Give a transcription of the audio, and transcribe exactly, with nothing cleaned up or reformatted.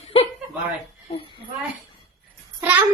Bye. Bye. Ram.